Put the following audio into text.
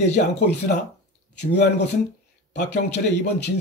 되지 않고 있으나 중요한 것은 박경철의 이번